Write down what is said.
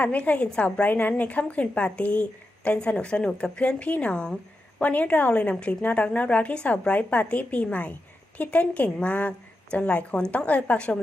อาจไม่เคยเห็นสาวไบรท์นั้นในค่ำคืนปาร์ตี้เต้นสนุกสนุกกับเพื่อนพี่น้อง วันนี้เราเลยนำคลิปน่ารักน่ารักที่สาวไบรท์ปาร์ตี้ปีใหม่ ที่เต้นเก่งมาก จนหลายคนต้องเอ่ยปากชม